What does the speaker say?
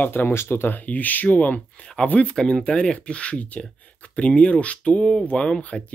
Завтра мы что-то еще вам. А вы в комментариях пишите, к примеру, что вам хотелось.